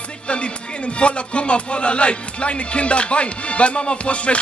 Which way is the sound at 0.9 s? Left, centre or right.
Left.